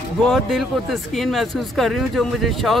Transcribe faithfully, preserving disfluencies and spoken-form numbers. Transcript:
बहुत दिल को तस्कीन महसूस कर रही हूँ। जो मुझे शौक।